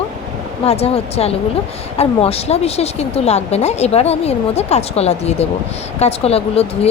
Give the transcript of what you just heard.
ভাজা হচ্ছে আলুগুলো। আর মশলা বিশেষ কিন্তু লাগবে না। এবার আমি এর মধ্যে কাঁচকলা দিয়ে দেবো। কাঁচকলাগুলো ধুয়ে।